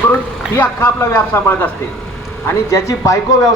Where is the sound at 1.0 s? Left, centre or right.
Left.